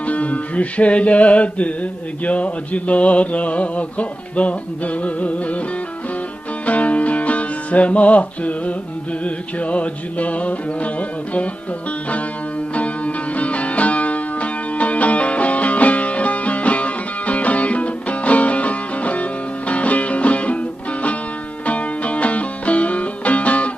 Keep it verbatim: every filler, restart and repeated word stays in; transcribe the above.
Güç eyledik acılara katlandık. Semah döndük acılara katlandık.